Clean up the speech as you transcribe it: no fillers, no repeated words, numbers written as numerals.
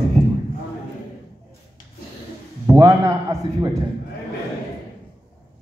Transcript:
Asifiwe. Bwana asifiwe tena.